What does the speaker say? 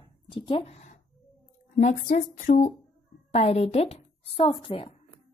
ठीक है, next is through pirated software.